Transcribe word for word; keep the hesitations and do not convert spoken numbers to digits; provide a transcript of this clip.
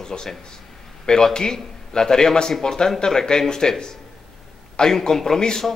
Docentes. Pero aquí la tarea más importante recae en ustedes. Hay un compromiso.